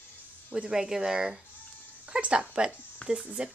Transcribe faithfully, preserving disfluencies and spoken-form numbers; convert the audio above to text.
with regular cardstock, but this zip